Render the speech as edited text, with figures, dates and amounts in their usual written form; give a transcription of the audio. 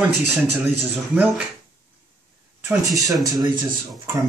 20 centilitres of milk, 20 centilitres of creme.